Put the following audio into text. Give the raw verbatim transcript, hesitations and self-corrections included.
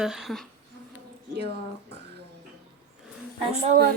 Yok. Bende var.